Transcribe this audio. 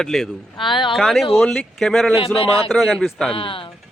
లేదు, కానీ only camera lens లో మాత్రమే కనిపిస్తుంది.